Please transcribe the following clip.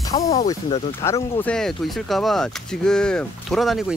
탐험하고 있습니다. 좀 다른 곳에 또 있을까봐 지금 돌아다니고.